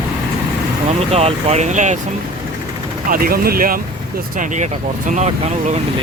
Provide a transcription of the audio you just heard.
നമ്മൾ കാൽപ്പാടിന്ന് ലേശം അധികമൊന്നുമില്ല ബസ് സ്റ്റാൻഡിൽ കേട്ടോ, കുറച്ച് നടക്കാനുള്ളൂ കണ്ടില്ലേ.